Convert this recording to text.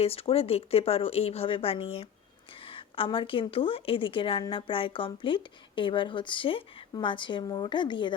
Test করে দেখতে পারো এইভাবে বানিয়ে। আমার কিন্তু এদিকে রান্না প্রায় কমপ্লিট। এবার হচ্ছে মাছের মুড়োটা দিয়ে।